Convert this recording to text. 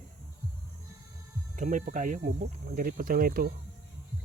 Gamay pa kayo mubo. Diri pa na ito.